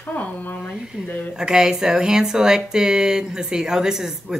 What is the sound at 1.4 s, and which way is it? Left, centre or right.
Speech, centre.